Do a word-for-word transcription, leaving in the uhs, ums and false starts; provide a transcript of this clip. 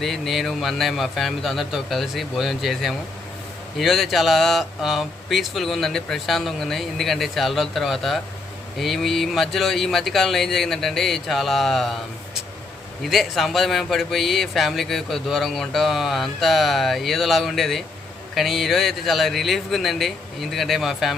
నేను, మా అన్నయ్య, మా ఫ్యామిలీతో అందరితో కలిసి భోజనం చేసాము. ఈరోజు చాలా పీస్ఫుల్గా ఉందండి, ప్రశాంతంగా ఉంది. ఎందుకంటే చాలా రోజుల తర్వాత ఈ ఈ మధ్యలో ఈ మధ్యకాలంలో ఏం జరిగిందంటే అండి, చాలా ఇదే సంపాదన పడిపోయి ఫ్యామిలీకి కొంచెం దూరంగా ఉండటం అంతా ఏదోలాగా ఉండేది. కానీ ఈరోజు అయితే చాలా రిలీఫ్గా ఉందండి. ఎందుకంటే మా ఫ్యామిలీ.